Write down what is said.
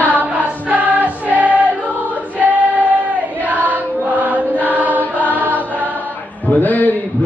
Napatrzta się ludzie, jak ładna baba. Płynęli,